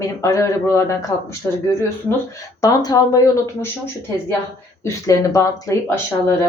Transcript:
Benim ara ara buralardan kalkmışları görüyorsunuz. Bant almayı unutmuşum. Şu tezgah üstlerini bantlayıp aşağılara.